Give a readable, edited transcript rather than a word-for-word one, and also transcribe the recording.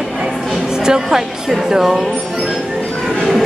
Still quite cute though.